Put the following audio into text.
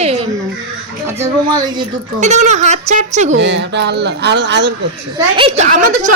আচ্ছা রোমার এই যে দুটো। এই দেখো না, হাত ছাড়ছে গো। হ্যাঁ, ওটা আল্লাহ আর আদর করছে। এই তো আমাদের।